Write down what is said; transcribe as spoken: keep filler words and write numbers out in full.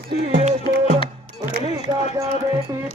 जोड पुंडलिकाच्या भेटी.